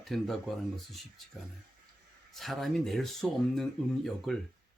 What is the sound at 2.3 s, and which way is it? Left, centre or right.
Speech, centre.